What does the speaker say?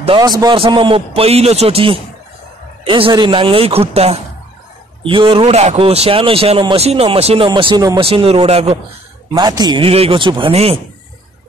10 वर्षमा म पहिलोचोटि यसरी नाङ्गै खुट्टा यो रोडाको सानो सानो मसिनो मसिनो मसिनो मसिनो रोडाको माथि हिँडिरहेको छु भने।